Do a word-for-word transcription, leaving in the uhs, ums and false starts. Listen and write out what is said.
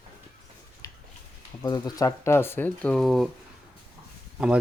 আপাতত চারটা আছে। তো আমাদের।